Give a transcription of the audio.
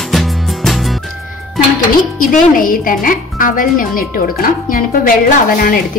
നമുക്കിനി ഇതേ നെയ്യിൽ തന്നെ അവലിനെ ഒന്ന് ഇട്ട് കൊടുക്കണം. ഞാനിപ്പോൾ വെള്ള അവലാണ്.